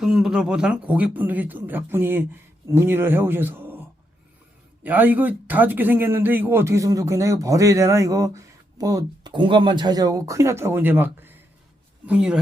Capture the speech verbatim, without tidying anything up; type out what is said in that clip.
분들보다는 고객분들이 또 몇 분이 문의를 해오셔서 야, 이거 다 죽게 생겼는데 이거 어떻게 쓰면 좋겠냐, 이거 버려야 되나, 이거 뭐 공간만 차지하고 큰일 났다고 이제 막 문의를.